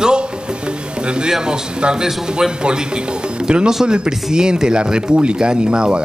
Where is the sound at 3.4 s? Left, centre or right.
Centre.